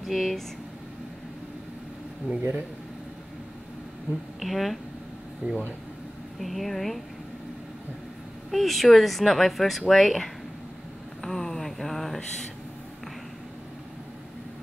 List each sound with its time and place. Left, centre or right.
0.0 s speech: centre
2.3 s speech: right
4.4 s speech: centre
5.4 s speech: right
6.4 s speech: centre
8.5 s speech: centre
11.2 s a sound: centre